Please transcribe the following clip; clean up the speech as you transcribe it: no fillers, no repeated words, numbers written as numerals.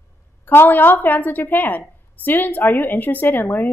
Calling all fans of Japan. Students, are you interested in learning